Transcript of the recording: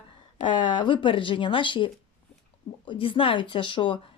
Випередження. Наші дізнаються, що.